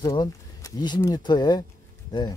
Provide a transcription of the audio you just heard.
20리터에 네,